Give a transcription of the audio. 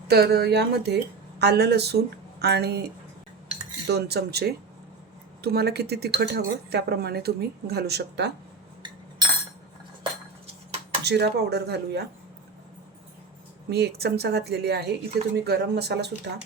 तर यामध्ये आलं लसूण आणि 2 चमचे, तुम्हाला किती तिखट हवं त्याप्रमाणे तुम्ही घालू शकता. जिरा पावडर घालूया. मी 1 चमचा घातलेली आहे. इथे तुम्ही गरम मसालासुद्धा.